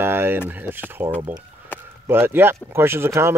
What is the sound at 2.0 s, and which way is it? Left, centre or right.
Speech, right.